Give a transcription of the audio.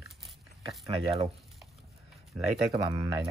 Cắt cái này ra luôn. Lấy tới cái mầm này nè.